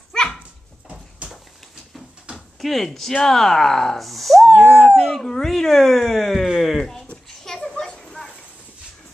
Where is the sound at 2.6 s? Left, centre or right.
Centre.